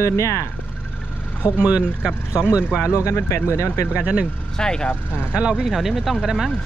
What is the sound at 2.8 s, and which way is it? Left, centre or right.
Speech, left.